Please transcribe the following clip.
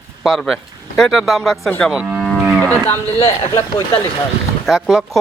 পারবে। এটার দাম রাখছেন কেমন? এটার দাম নিলে 1,45,000। 1 লক্ষ।